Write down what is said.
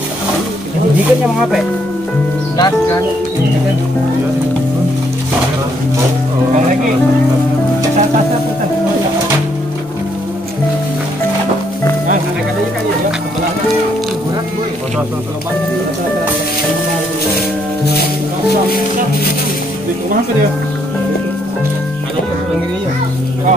Dijikan yang apa? Gas kan. Ini kan. Lagi. Nah, kali ya. Di kumaha dia?